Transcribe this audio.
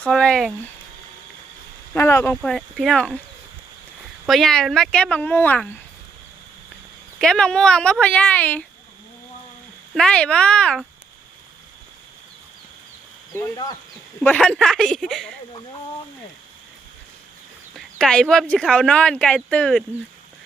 ข้าวแลง มาเลาะเบิ่งพี่น้อง พ่อใหญ่มันมาเก็บบักม่วง เก็บบักม่วงบ่พ่อใหญ่ ได้บ่ บ่ทันได้ ไก่พวกสิเขานอน ไก่ตื่น